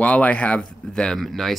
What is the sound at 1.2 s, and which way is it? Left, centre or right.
Speech, centre.